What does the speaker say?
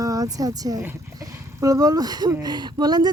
আচ্ছা আচ্ছা, বলেন যে।